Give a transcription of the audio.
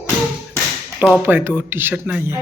Top आहे तो, T shirt नाही आहे.